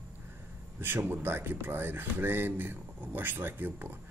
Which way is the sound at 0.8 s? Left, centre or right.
Right.